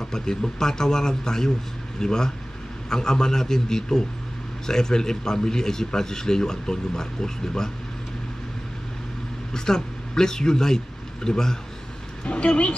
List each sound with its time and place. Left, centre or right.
0.0 s a man's voice: centre
9.5 s a man's voice: centre
12.3 s speech: left